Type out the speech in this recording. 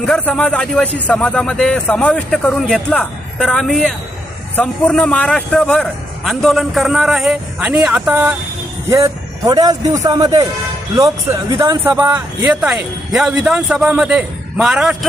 धनगर समाज आदिवासी समाजामध्ये समाविष्ट करून घेतला तर आम्ही संपूर्ण महाराष्ट्रभर आंदोलन करणार आहे. आणि आता हे थोड्याच दिवसामध्ये विधानसभा येत आहे. या विधानसभामध्ये महाराष्ट्र.